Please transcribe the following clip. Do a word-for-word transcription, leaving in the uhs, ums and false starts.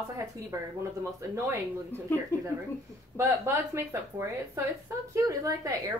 Also had Tweety Bird, one of the most annoying Looney Tunes characters ever. But Bugs makes up for it, so it's so cute. It's like that air.